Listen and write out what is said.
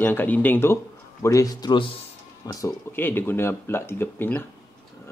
Yang kat dinding tu boleh terus masuk. Okey, dia guna plug 3 pin lah.